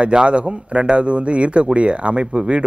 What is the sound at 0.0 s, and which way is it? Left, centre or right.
A man's voice, right.